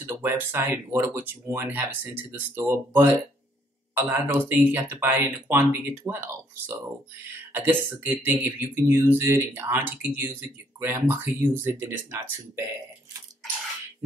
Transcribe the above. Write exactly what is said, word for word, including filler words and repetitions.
To the website and order what you want and have it sent to the store. But a lot of those things you have to buy in the quantity of twelve. So I guess it's a good thing if you can use it and your auntie can use it, your grandma can use it, then it's not too bad.